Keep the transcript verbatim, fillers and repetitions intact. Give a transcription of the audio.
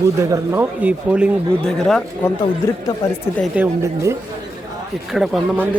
Booth దగ్గర ఉన్నాం. ఈ పోలింగ్ బూత్ దగ్గర కొంత ఉద్రిక్త పరిస్థితి అయితే ఉండింది. ఇక్కడ కొంతమంది.